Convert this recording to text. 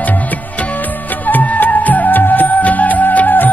(no speech)